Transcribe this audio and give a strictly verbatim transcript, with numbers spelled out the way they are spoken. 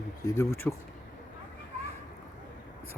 Yedi buçuk.